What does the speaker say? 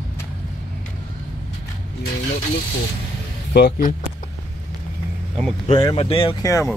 You ain't nothing to look for. Fucker. I'm going to burn my damn camera.